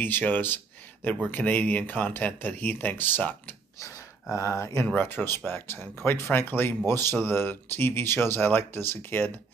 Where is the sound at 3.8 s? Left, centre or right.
Left.